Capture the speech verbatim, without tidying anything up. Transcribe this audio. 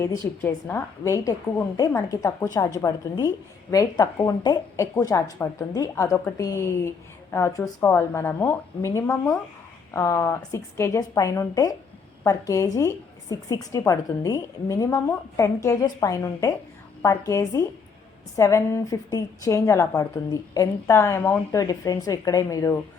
ఏది షిప్ చేసినా వెయిట్ ఎక్కువ ఉంటే మనకి తక్కువ ఛార్జ్ పడుతుంది, వెయిట్ తక్కువ ఉంటే ఎక్కువ ఛార్జ్ పడుతుంది. అదొకటి చూసుకోవాలి మనము. Minimum six kgs పైన ఉంటే per KG six sixty పడుతుంది. Minimum ten kgs పైన ఉంటే per KG seven fifty change అలా పడుతుంది. ఎంత అమౌంట్ డిఫరెన్స్ ఇక్కడే మీరు.